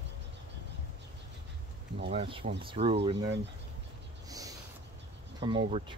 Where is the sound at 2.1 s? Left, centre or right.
Centre.